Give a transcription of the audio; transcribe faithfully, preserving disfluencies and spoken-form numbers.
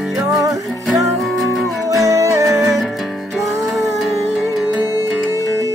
You're going blind.